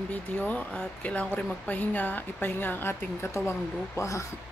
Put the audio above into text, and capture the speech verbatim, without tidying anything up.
Video at kailangan ko rin magpahinga, ipahinga ang ating katawang lupa.